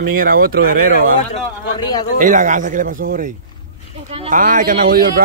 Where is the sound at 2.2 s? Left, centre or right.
Right.